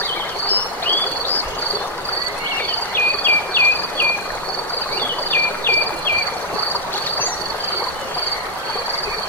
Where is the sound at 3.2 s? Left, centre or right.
Left.